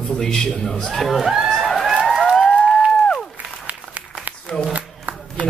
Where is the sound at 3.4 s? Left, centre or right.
Right.